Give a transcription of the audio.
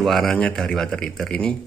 Suaranya dari water heater ini.